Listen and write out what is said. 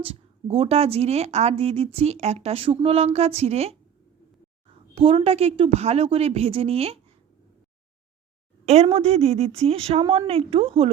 গোটা জিরে আর দিয়ে দিচ্ছি একটা শুকনো লঙ্কা ছিঁড়ে। ফোড়নটাকে একটু ভালো করে ভেজে নিয়ে এর মধ্যে দিয়ে দিচ্ছি সামান্য একটু হলুদ।